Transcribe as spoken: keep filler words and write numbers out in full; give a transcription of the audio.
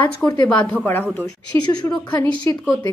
কাজ করতে বাধ্য করা হতো। শিশু সুরক্ষা নিশ্চিত করতে।